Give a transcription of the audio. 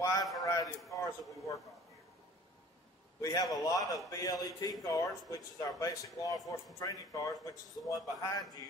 Wide variety of cars that we work on here. We have a lot of BLET cars, which is our basic law enforcement training cars, which is the one behind you.